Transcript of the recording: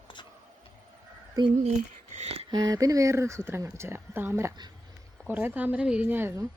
പിന്നെ വേറൊരു സൂത്രം കാണിച്ചു തരാം. താമര, കുറേ താമര വിരിഞ്ഞായിരുന്നു.